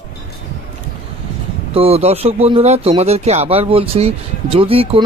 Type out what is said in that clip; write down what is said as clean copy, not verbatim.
তো দর্শক বন্ধুরা, তোমাদেরকে আবার বলছি, যদি কোনো